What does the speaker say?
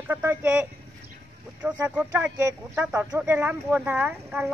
Ko taw ces kuv rau txhais khau raj ces kuv tab tom rhaub dej hlab npua ntag, nqa hlo.